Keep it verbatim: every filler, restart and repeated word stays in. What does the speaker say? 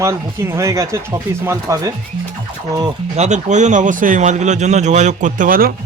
মাল বুকিং হয়ে গেছে, ছ পিস মাল পাবে। তো যাদের প্রয়োজন অবশ্যই এই মালগুলোর জন্য যোগাযোগ করতে পারো।